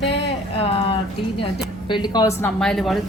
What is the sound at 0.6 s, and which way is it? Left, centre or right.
Speech, centre.